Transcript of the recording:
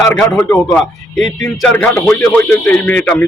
ঘাট হইতে হতো না। এই 3-4 ঘাট হইতে হইতে হইতে এই মেয়েটা।